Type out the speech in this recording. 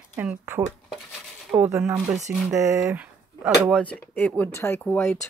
and put all the numbers in there. Otherwise it would take way too